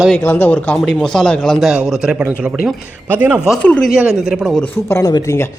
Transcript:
கலந்த ஒரு காமெடி மசாலா கலந்த ஒரு திரைப்படம்னு சொல்ல முடியும். பார்த்தீங்கன்னா வசூல் ரீதியாக இந்த திரைப்படம் ஒரு சூப்பரான வெற்றிங்க.